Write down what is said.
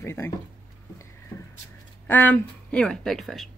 Everything. Anyway, back to fish.